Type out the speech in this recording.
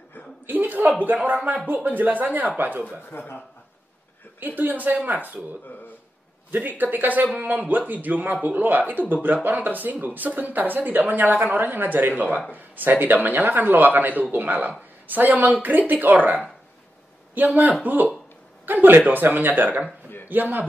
Ini kalau bukan orang mabuk penjelasannya apa coba? Itu yang saya maksud. Jadi ketika saya membuat video mabuk loa, itu beberapa orang tersinggung. Sebentar, saya tidak menyalahkan orang yang ngajarin loa. Saya tidak menyalahkan loa karena itu hukum alam. Saya mengkritik orang yang mabuk. Kan boleh dong saya menyadarkan. Yang mabuk.